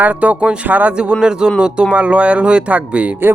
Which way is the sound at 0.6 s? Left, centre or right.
Right.